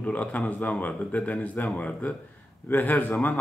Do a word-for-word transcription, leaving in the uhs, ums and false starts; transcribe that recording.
Atanızdan vardı, dedenizden vardı ve her zaman.